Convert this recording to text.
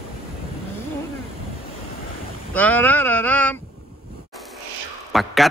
Тарарарам. Пока.